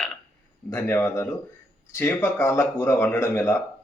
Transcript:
ధన్యవాదాలు. చేప కాళ్ళ కూర వండడం ఎలా?